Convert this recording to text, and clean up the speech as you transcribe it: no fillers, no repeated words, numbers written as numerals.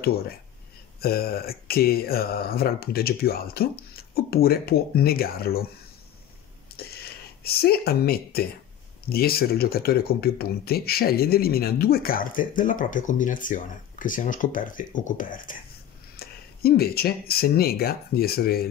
Che avrà il punteggio più alto, oppure può negarlo. Se ammette di essere il giocatore con più punti, sceglie ed elimina due carte della propria combinazione, che siano scoperte o coperte. Invece, se nega di essere